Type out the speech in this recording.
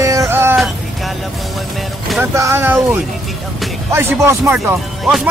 Here at Santa Ana Wood. Ay, si Boss Mart, oh. Boss.